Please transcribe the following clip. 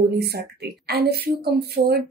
نہیں سکدے۔ And if you comfort.